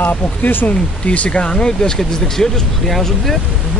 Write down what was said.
Αποκτήσουν τις ικανότητες και τις δεξιότητες που χρειάζονται.